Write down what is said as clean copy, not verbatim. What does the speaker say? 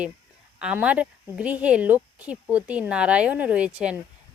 আমার গৃহে লক্ষ্মীপতি নারায়ণ রয়েছেন।